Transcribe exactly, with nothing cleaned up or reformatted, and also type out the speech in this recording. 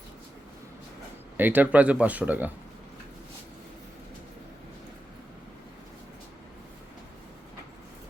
এইটার প্রাইসও পাঁচশো টাকা।